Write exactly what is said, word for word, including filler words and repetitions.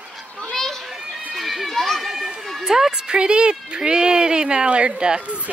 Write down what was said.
Ducks, pretty, pretty mallard ducks.